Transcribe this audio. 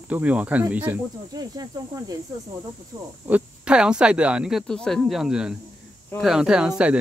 都没有啊，看什么医生？我怎么觉得你现在状况、脸色什么都不错？我太阳晒的啊，你看都晒成这样子了，太阳晒的。